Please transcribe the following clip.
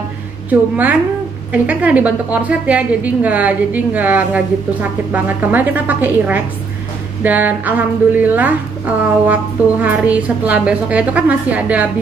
Cuman ini kan karena dibantu korset ya, jadi nggak gitu sakit banget. Kemarin kita pakai Irex dan alhamdulillah waktu hari setelah besoknya itu kan masih ada.